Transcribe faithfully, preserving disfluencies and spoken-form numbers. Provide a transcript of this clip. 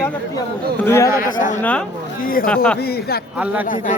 দুই হাজার টাকা না? আল্লাহ কি।